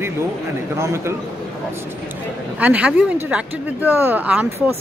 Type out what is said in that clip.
Low and economical cost. And have you interacted with the armed forces?